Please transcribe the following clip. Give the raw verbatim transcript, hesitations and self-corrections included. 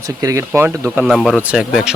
হচ্ছে cricket point, দোকান number হচ্ছে এক একশো।